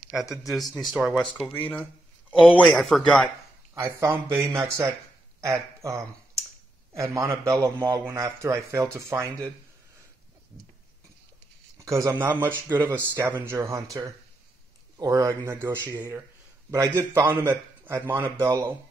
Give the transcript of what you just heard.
At the Disney store at West Covina. Oh wait, I forgot. I found Baymax at Montebello Mall when after I failed to find it. Because I'm not much good of a scavenger hunter or a negotiator. But I did find him at Montebello.